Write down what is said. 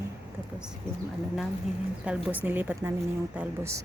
Tapos yung ano namin, talbos, nilipat namin yung talbos.